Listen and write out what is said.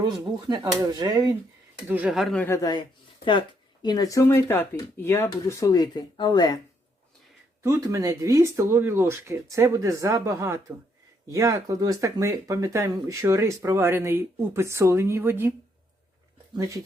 Розбухне, але вже він дуже гарно виглядає. Так, і на цьому етапі я буду солити. Але тут в мене 2 столові ложки, це буде забагато. Я кладу ось так, ми пам'ятаємо, що рис проварений у підсоленій воді. Значить,